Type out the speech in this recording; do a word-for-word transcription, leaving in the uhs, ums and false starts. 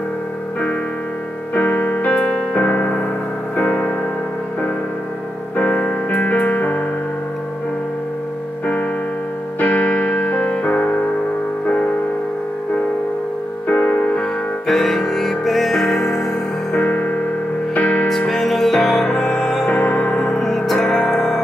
Baby, it's been a long time.